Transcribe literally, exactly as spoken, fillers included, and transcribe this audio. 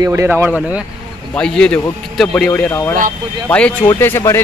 बढ़िया रावण बने हुए हैं भाई। ये देखो कितने बढ़िया बढ़िया रावण है भाई, ये छोटे से बड़े।